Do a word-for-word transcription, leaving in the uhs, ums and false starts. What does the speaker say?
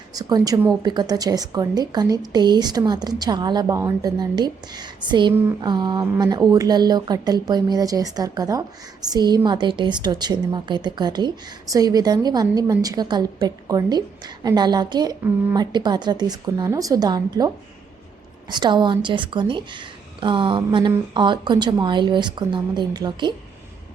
So కొంచెం ఓపికతో చేసుకోండి, కానీ టేస్ట్ మాత్రం చాలా బాగుంటుందండి. సేమ్ మన ఊర్లల్లో కట్టెల పొయ్యి మీద చేస్తారు కదా, సేమ్ అదే టేస్ట్ వచ్చింది మాకైతే కర్రీ. సో ఈ విధంగా ఇవన్నీ మంచిగా కలిపి పెట్టుకోండి. అండ్ అలాగే మట్టి పాత్ర తీసుకున్నాను. సో దాంట్లో స్టవ్ ఆన్ చేసుకొని మనం కొంచెం ఆయిల్ వేసుకుందాము దీంట్లోకి.